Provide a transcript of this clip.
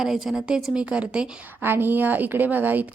करायचं ना तेच मी करते. आणि इकडे बघा.